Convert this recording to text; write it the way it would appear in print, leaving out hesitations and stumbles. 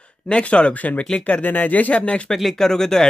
Next वाले option पे click कर देना है। जैसे आप नेक्स्ट पे क्लिक करोगे तो